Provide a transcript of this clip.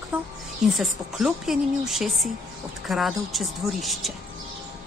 Okno in se s poklopljenimi ušesi odkradel čez dvorišče.